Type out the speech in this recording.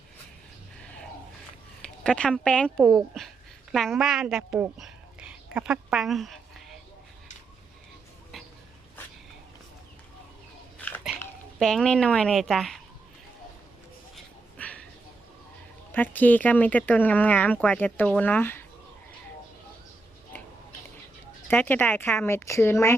ก็ทำแป้งปลูก หลังบ้านจะปลูก กับผักปัง แป้งน้อยๆเลยจ้ะ ผักชีก็มีแต่ต้นงามๆกว่าจะโตเนาะ จะได้ค่าเม็ดคืนไหม